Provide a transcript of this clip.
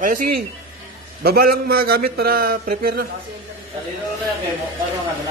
Kaya sige, baba lang mga gamit para prepare na.